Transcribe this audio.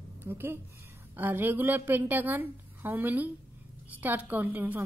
Okay, a regular pentagon, how many? Start counting from.